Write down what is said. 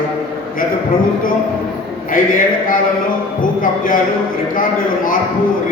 గత ప్రభుత్వం 5 ఏళ్ల కాలంలో భూ కబ్జాలు, రికార్డుల మార్పు,